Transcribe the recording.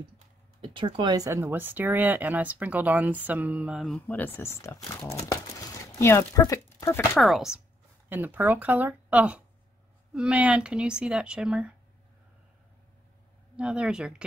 turquoise and the wisteria, and I sprinkled on some, what is this stuff called? Yeah, perfect pearls in the pearl color. Oh, man, can you see that shimmer? Now there's your